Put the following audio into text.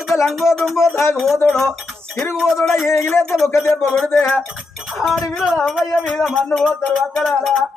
లంగో దుంగో తాగుపోతాడు తిరిగిపోతాడు. ఏగిలేస్తే ఒక్క దెబ్బ కొడితే ఆడి పిల్లలు అవ్వయ్య మీద మన్ను పోతారు అక్కలారా.